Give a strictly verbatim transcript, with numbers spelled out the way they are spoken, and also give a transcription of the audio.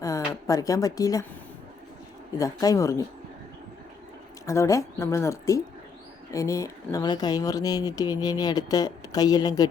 പറിക്കാൻ പറ്റിയില്ല. ഇതാ കൈ മുറിഞ്ഞു. അതോടെ നമ്മൾ നിർത്തി. ഇനി നമ്മൾ കൈ മുറിഞ്ഞ് കഴിഞ്ഞിട്ട് പിന്നെ ഇനി അടുത്ത കൈയെല്ലാം കെട്ടി.